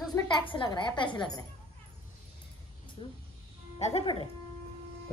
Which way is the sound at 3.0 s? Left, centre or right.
Centre.